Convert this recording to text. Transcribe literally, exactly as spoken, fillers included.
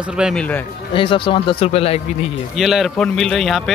दस रुपए मिल रहा है। ये सब सामान दस रुपए लायक भी नहीं है। ये ईयरफोन मिल रहे हैं यहाँ पे।